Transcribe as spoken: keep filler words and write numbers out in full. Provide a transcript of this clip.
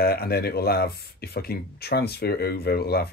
Uh, and then it will have, if I can transfer it over, it will have